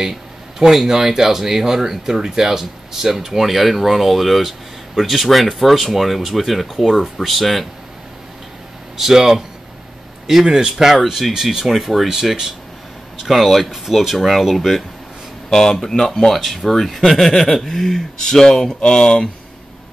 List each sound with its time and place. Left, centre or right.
0.0 s a sound: centre
0.8 s speech: centre
8.9 s speech: centre
10.4 s speech: centre
11.4 s speech: centre
15.5 s speech: centre
18.8 s speech: left